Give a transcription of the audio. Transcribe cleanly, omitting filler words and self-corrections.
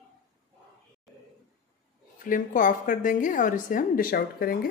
Flame को of कर देंगे और इसे हम डिश आउट करेंगे।